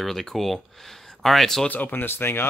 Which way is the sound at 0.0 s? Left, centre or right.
Centre.